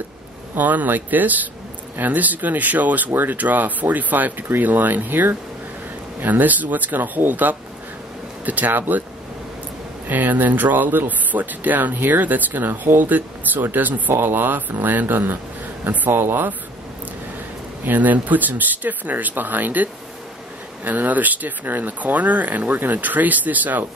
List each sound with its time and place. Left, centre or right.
0.6 s speech: right
10.0 s a man's voice: right
16.1 s speech: right
17.8 s speech: right